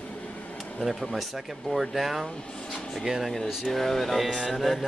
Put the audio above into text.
Then I put my second board down. Again, I'm going to zero it on the center.